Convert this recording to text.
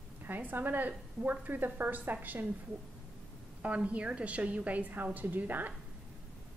Okay, so I'm going to work through the first section on here to show you guys how to do that.